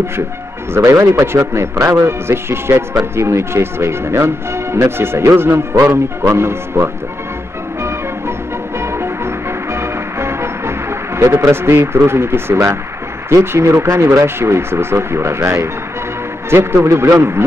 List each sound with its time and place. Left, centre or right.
0.7 s a man's voice: right
8.7 s music: right
13.3 s a man's voice: right